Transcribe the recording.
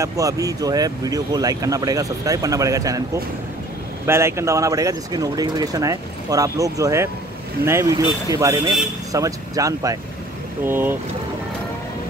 आपको अभी जो है वीडियो को लाइक करना पड़ेगा, सब्सक्राइब करना पड़ेगा चैनल को, बेल आइकन दबाना पड़ेगा जिसकी नोटिफिकेशन आए और आप लोग जो है नए वीडियोस के बारे में समझ जान पाए। तो।